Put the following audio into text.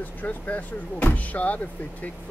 Trespassers will be shot if they take.